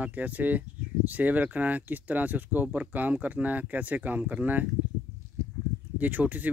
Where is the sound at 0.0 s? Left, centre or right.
Right.